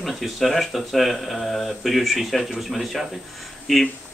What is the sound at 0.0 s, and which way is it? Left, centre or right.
Speech, centre.